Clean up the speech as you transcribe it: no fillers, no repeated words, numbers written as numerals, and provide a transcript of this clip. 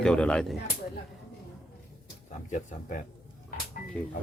เตียวได้หลายเถอะ 37 38 โอเคครับ